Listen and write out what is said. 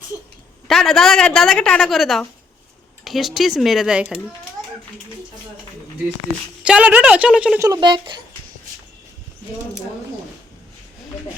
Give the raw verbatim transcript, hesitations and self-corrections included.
Tata, দাদাকে দাদাকে tata করে দাও। ঠিস ঠিস মেরে দেয় খালি। চলো ডোডো, চলো চলো চলো, ব্যাক।